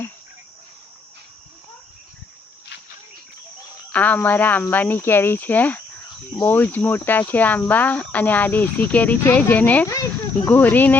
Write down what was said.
આ અમારા આંબાની કેરી છે, બહુ જ મોટા છે આંબા. અને આ દેશી કેરી છે જેને ઘોરીને.